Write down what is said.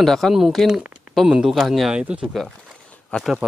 Menandakan mungkin pembentukannya itu juga ada.